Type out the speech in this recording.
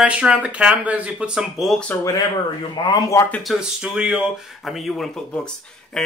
Pressure on the canvas, you put some books or whatever, or your mom walked into the studio. I mean, you wouldn't put books.